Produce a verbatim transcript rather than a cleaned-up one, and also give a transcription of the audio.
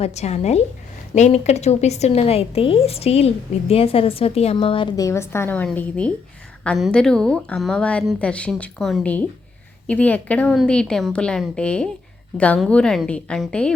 Channel. నేను ఇక్కడ చూపిస్తున్నది అయితే శ్రీ విద్యా సరస్వతి అమ్మవారి దేవస్థానం అండి. ఇది అందరూ అమ్మవారిని దర్శించుకోండి. ఇది ఎక్కడ ఉంది ఈ టెంపుల్ అంటే గంగూర్ అండి. అంటే.